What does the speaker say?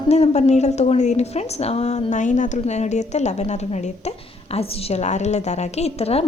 10ನೇ number needle ತೊಗೊಂಡಿದ್ದೀನಿ friends. 9 ಆದರೂ ನಡೆಯುತ್ತೆ, 11 ಆದರೂ ನಡೆಯುತ್ತೆ. ಆ್ಯಸ್ ಯೂಶುವಲ್ ಆರೆಳೆ ದಾರಾಗೆ ಈ ಥರ.